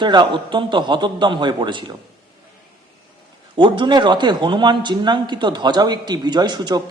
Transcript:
অত্যন্ত হতোদ্যম হয়ে পড়েছিল। অর্জুনের রথে হনুমান চিহ্নাঙ্কিত ধ্বজাও একটি বিজয়সূচক।